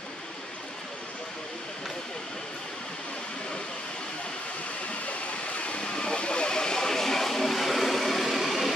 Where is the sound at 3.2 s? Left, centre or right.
Left.